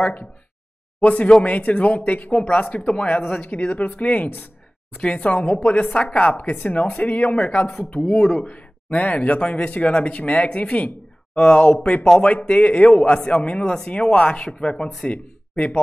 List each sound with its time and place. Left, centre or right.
0.0 s speech: left
4.9 s speech: left
7.6 s speech: centre